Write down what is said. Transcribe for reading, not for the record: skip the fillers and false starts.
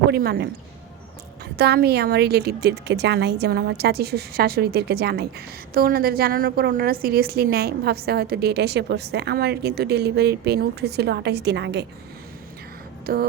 পরিমাণে। তো আমি আমার রিলেটিভদেরকে জানাই, যেমন আমার চাচি শাশুড়িদেরকে জানাই। তো ওনাদের জানানোর পর ওনারা সিরিয়াসলি নেয়, ভাবছে হয়তো ডেট এসে পড়ছে। আমার কিন্তু ডেলিভারির পেন উঠেছিল 28 দিন আগে। তো।